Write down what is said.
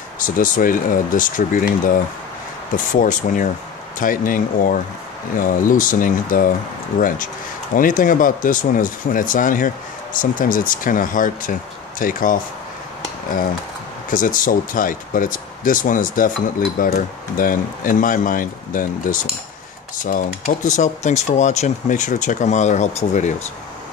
So this way, distributing the force when you're tightening or loosening the wrench. The only thing about this one is when it's on here, sometimes it's kind of hard to take off because it's so tight. But this one is definitely better than, in my mind, than this one. So hope this helped. Thanks for watching. Make sure to check out my other helpful videos.